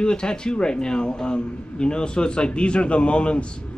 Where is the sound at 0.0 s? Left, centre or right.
Left.